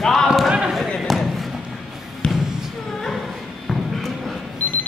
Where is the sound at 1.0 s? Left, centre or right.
Centre.